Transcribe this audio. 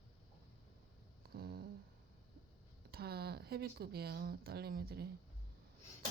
다 헤비급이에요. 딸내미들이.